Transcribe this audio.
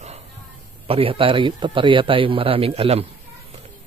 Pareha tayong maraming alam.